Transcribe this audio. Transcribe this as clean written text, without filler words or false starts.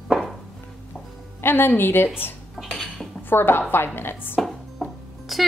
And then knead it for about 5 minutes. 2.